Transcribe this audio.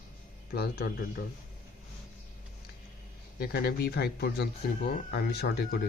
Plus dot dot dot. এখানে B5 পর্যন্ত নিব, আমি শর্টে করে।